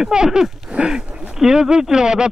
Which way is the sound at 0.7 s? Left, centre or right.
Centre.